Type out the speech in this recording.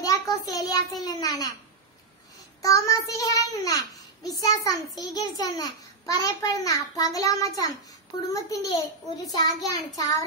കുര്യാക്കോസ് ഏലിയാസിൽ നിന്നാണ്. തോമസ് ശ്ലീഹായിൽ നിന്ന് വിശ്വാസം സ്വീകരിച്ചെന്ന് പറയപ്പെടുന്ന പകലോമറ്റം കുടുംബത്തിന്റെ ഒരു ശാഖയാണ് ചാവറ.